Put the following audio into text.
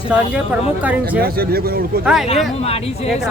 સંજય પ્રમુખ કરીને છે. એમના સિવાય બીજા કોઈને ઓળખો છો? હા, એ એક.